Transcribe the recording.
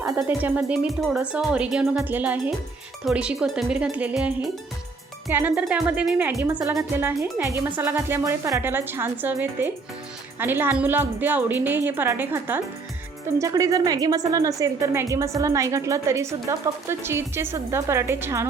आता त्याच्यामध्ये मी थोडंसं ओरिगॅनो घातलेलं आहे, थोडीशी कोथिंबीर घातलेली आहे. त्यानंतर त्यामध्ये मी मॅगी मसाला घातलेला आहे. मॅगी मसाला घातल्यामुळे पराठ्याला छान चव येते आणि लहान मुलं अगदी आवडीने हे पराठे खातात. तुमच्याकडे जर मॅगी मसाला नसेल तर मॅगी मसाला नाही घातला तरीसुद्धा फक्त चीजचे सुद्धा पराठे छान.